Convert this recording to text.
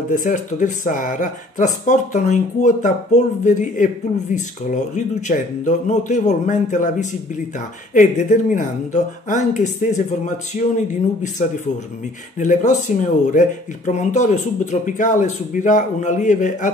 Deserto del Sahara trasportano in quota polveri e pulviscolo, riducendo notevolmente la visibilità e determinando anche estese formazioni di nubi stratiformi. Nelle prossime ore il promontorio subtropicale subirà una lieve